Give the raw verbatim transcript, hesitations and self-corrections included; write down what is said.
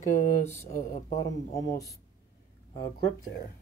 A, a bottom almost uh, grip there.